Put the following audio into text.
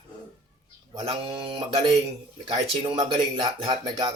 Walang magaling, kahit sinong magaling, lahat-lahat.